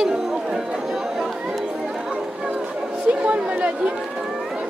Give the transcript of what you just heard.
Si, moi, elle me l'a dit.